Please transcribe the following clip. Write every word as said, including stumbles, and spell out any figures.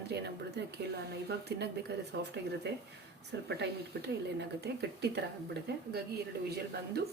ಅಂದರೆ ಏನಾಗ್ಬಿಡುತ್ತೆ, ಅಕ್ಕಿ ಎಲ್ಲ ಇವಾಗ ತಿನ್ನೋಕೆ ಬೇಕಾದರೆ ಸಾಫ್ಟಾಗಿರುತ್ತೆ, ಸ್ವಲ್ಪ ಟೈಮ್ ಇಟ್ಬಿಟ್ರೆ ಇಲ್ಲ ಏನಾಗುತ್ತೆ, ಗಟ್ಟಿ ಥರ ಆಗಿಬಿಡುತ್ತೆ. ಹಾಗಾಗಿ ಎರಡು ವಿಷಲ್ ಬಂದು.